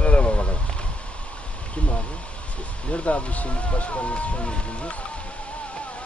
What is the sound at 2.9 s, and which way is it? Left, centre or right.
Speech, left.